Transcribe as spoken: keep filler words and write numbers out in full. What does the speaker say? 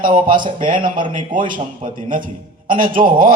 નેતાઓ પાસે બે નંબરની કોઈ સંપત્તિ નથી અને જો હોય.